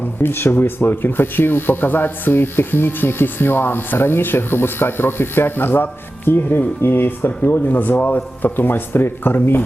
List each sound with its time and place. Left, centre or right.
0.2 s speech: left